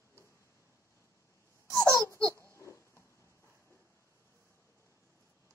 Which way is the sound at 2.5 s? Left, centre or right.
Left.